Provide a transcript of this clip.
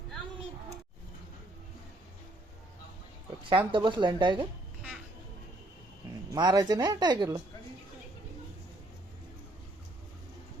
शांत बसलाय ना टायगर? मारायचं नाही टायगरला.